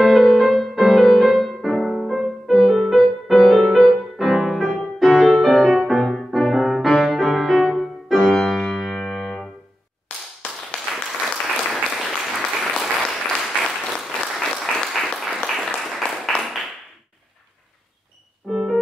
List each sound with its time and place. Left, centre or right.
0.0 s music: centre
10.0 s clapping: centre
11.5 s applause: centre
16.1 s a sound: centre
18.5 s music: centre